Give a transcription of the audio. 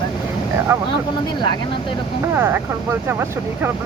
আমার কোনোদিন লাগে না তো এরকম। হ্যাঁ, এখন বলছে আমার শরীর খারাপ।